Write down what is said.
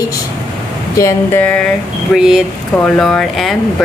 Age, gender, breed, color, and